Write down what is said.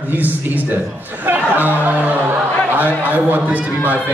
He's dead. I want this to be my family.